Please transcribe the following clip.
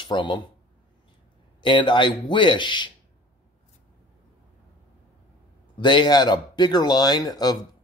from them. And I wish they had a bigger line of